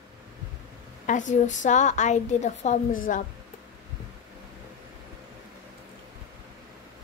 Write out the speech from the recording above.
As you saw, I did a thumbs up.